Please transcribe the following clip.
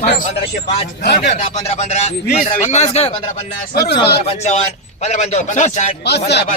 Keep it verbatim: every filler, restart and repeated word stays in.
पंधराशे पाच, पंधरा, दहा, पंधरा, पंधरा, पंधरा, वीस, पंधरा, पंधरा, पन्नास, पंधरा, पंचावन्न, पंधरा, पंचावन्न, पंधरा, साठ, पंधरा.